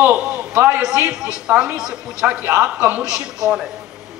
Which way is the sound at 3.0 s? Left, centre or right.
Left.